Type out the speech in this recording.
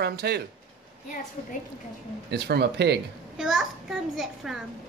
From too. Yeah, it's where bacon comes from. It's from a pig. Who else comes it from?